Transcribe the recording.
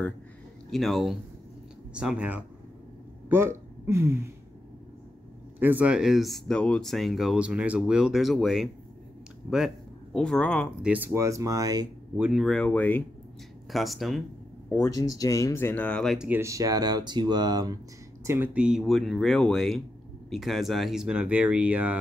You know, somehow. But as the old saying goes, when there's a will, there's a way. But overall, this was my wooden railway custom Origins James, and I'd like to get a shout out to Timothy Wooden Railway, because he's been a very